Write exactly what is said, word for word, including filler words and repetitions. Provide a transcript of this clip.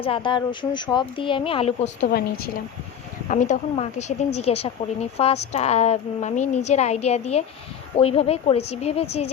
আদা, রসুন সব দিয়ে আমি আলু পোস্ত বানিয়েছিলাম। আমি তখন মাকে সেদিন জিজ্ঞাসা করিনি, ফার্স্ট আমি নিজের আইডিয়া দিয়ে ওইভাবেই করেছি, ভেবেছি।